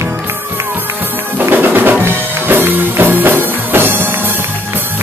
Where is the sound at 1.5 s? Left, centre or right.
Right.